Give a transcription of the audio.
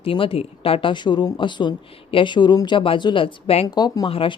मध्ये टाटा शोरूम असून या शोरूमच्या बाजूलाच बँक ऑफ महाराष्ट्र.